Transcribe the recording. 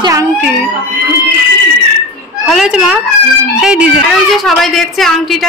আংটি ভালো হয়েছে মা, সেই ডিজাইন। ওই যে সবাই দেখছে আংটিটা।